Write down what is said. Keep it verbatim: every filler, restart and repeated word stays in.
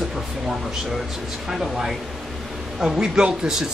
A performer, so it's, it's kind of light. Uh, we built this. It's